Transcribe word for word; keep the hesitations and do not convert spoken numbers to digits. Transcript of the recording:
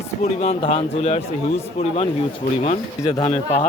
পরিমাণ ধান চলে আসছে, হিউজ পরিমাণ, হিউজ পরিমাণ। এই যে ধানের পাহাড়।